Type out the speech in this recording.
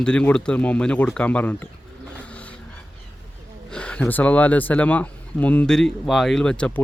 മുന്തിരിയും കൊടുത്ത് മുഹമ്മദിന് കൊടുക്കാൻ പറഞ്ഞിട്ട് നബി സല്ലല്ലാഹു അലൈഹി വസല്ലമ മുന്തിരി വായിൽ വെച്ചപ്പോൾ.